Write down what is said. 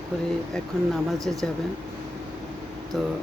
করি এখন নামাজে যাবেন। তো।